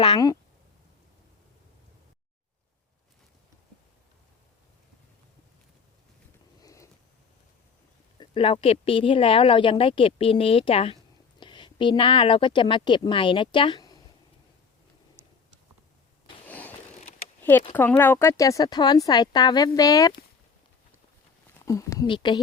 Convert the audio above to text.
หลัง เราเก็บปีที่แล้วเรายังได้เก็บปีนี้จ้ะ ปีหน้าเราก็จะมาเก็บใหม่นะจ๊ะ เห็ดของเราก็จะสะท้อนสายตาแวบๆนี่ก็